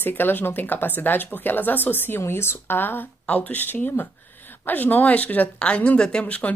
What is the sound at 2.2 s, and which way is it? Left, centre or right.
Speech, left.